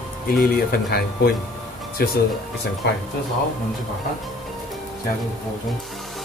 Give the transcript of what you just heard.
一粒粒分开，不会就是一整块。这时候我们就把饭加入锅中。